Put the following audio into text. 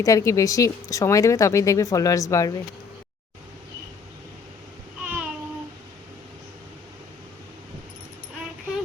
আর কি বেশি সময় দেবে, তবেই দেখবে ফলোয়ার্স বাড়বে।